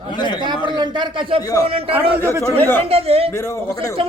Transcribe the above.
పేపర్లు అంటారు, కాసేపు ఫోన్ అంటారు. ఇగో చూడండి, ఇగో. ఏంటండి అది? మీరు ఒకటే. సిస్టమ్.